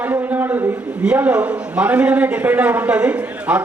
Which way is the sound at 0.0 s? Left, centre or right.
Right.